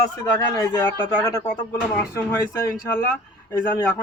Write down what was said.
দেখেন এই যে একটা প্যাকেটে কতগুলো মাশরুম হয়েছে ইনশাল্লাহ। এই যে আমি এখন।